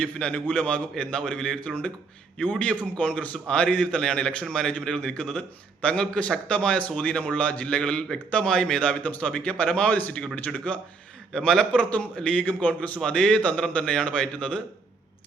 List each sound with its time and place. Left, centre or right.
0.0 s a man's voice: left
11.3 s a man's voice: centre